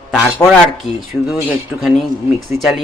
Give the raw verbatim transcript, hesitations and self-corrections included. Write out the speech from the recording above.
তারপর আর কি, শুধু একটুখানি মিক্সি চালিয়ে।